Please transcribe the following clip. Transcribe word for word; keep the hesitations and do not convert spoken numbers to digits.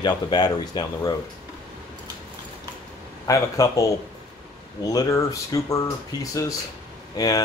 Out the batteries down the road. I have a couple litter scooper pieces, and